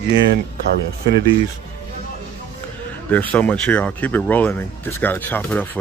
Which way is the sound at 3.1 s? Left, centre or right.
Centre.